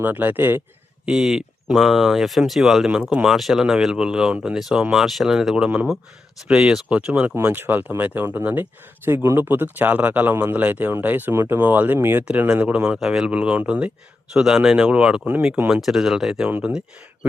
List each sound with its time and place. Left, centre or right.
0.0 s speech: right
1.0 s speech: centre
16.5 s speech: right